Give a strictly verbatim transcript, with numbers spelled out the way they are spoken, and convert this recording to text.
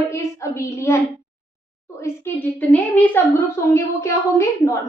Is abelian, तो इसके जितने भी सब ग्रुप्स होंगे वो क्या होंगे? नॉर्मल।